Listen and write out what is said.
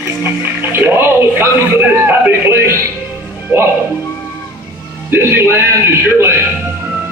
To all who come to this happy place, welcome. Disneyland is your land.